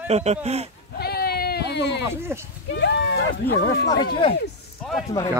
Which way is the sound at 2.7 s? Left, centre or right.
Left.